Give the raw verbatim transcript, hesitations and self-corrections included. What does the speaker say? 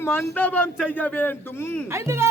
மண்டபம் செய்ய வேண்டும். ஐந்து.